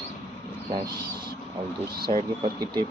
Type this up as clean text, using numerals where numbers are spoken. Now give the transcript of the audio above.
Friends, और दूसरी side के पर की टेप।